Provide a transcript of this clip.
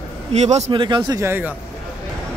ये बस मेरे ख्याल से जाएगा।